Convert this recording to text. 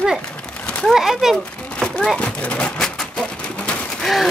Pull it open. Pull it.